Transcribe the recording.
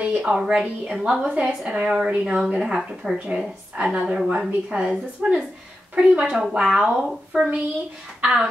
Already in love with this, and I already know I'm gonna have to purchase another one because this one is pretty much a wow for me.